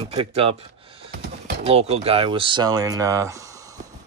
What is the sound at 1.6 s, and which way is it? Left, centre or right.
Speech, right.